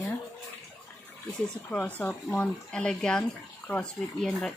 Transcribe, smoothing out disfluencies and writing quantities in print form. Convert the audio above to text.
This is a cross of Mont Elegant cross with Yen Red.